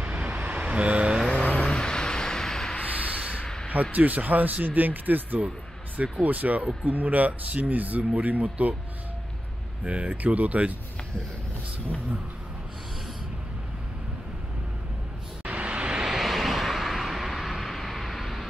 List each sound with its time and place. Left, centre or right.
0.0 s vehicle: right
1.3 s vehicle: left
2.9 s a sound: right
3.9 s speech: right
9.8 s speech: right
15.4 s vehicle: right
16.1 s vehicle: centre